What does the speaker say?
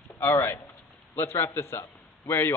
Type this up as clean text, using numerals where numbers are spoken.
All right, let's wrap this up. Where are you